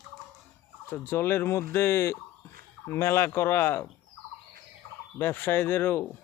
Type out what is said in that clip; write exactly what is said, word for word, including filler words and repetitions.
তো জলের মধ্যে মেলা করা ব্যবসায়ীদেরও।